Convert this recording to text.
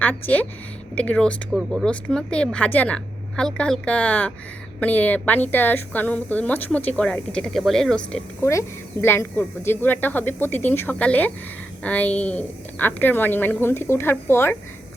আঁচে এটাকে রোস্ট করব। রোস্ট মানে ভাজা না, হালকা হালকা মানে পানিটা শুকানোর মতো মচমচে করা আর কি, যেটাকে বলে রোস্টেড করে ব্লেন্ড করব। যে গুঁড়াটা হবে প্রতিদিন সকালে এই আফটার মর্নিং, মানে ঘুম থেকে ওঠার পর।